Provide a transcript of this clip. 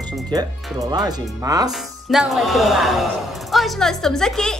Achando que é trollagem, mas não é trollagem. Hoje nós estamos aqui.